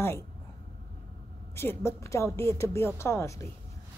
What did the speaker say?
Shit, look what y'all did to Bill Cosby.